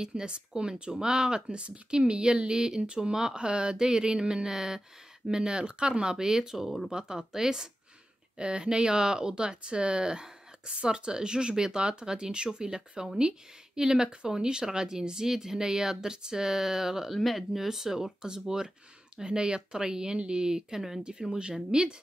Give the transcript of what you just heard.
تناسبكم نتوما، غتناسب الكمية اللي نتوما دايرين من القرنبيط والبطاطس. هنايا وضعت كسرت جوج بيضات، غادي نشوف الا كفاوني، الا ما كفاونيش راه غادي نزيد. هنايا درت المعدنوس والقزبور هنايا الطريين اللي كانوا عندي في المجمد.